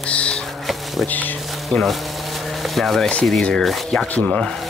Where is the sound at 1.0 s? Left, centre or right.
Left.